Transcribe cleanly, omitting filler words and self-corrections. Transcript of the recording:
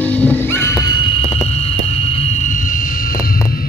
(no speech)